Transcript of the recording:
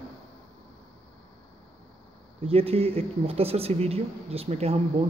तो ये थी एक मुख्तसर सी वीडियो जिसमें कि हम बोन।